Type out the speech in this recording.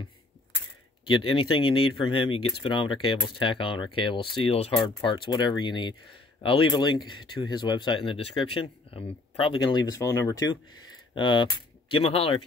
Get anything you need from him. You get speedometer cables, tachometer cables, seals, hard parts, whatever you need. I'll leave a link to his website in the description. I'm probably going to leave his phone number too. Give him a holler if